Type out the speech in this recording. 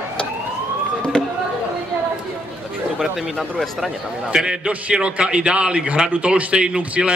To budete mít na druhé straně, tam je které doširoka i dáli k hradu Tolštejnu přiléhají.